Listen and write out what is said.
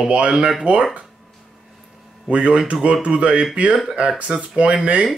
Mobile network. We're going to go to the APN, access point name.